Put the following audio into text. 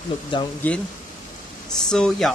Look down again. So yeah,